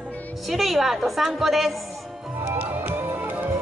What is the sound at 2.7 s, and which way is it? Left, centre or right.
Music, right.